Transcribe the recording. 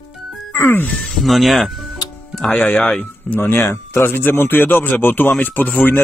No nie. Ajajaj, no nie. Teraz widzę, montuję dobrze, bo tu mam mieć podwójne,